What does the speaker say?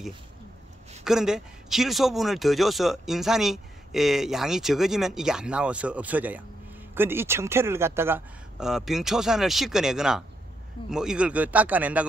이게. 그런데 질소분을 더 줘서 인산이 양이 적어지면 이게 안 나와서 없어져요. 근데 이 청태를 갖다가 빙초산을 씻어내거나 뭐 이걸 그 닦아낸다.